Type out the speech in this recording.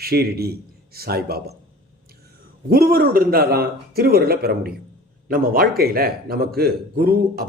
ஷீரடி சாய்பாபா. குருவருள் இருந்தால் தான் திருவருளை பெற முடியும். நம்ம வாழ்க்கையில் நமக்கு குரு.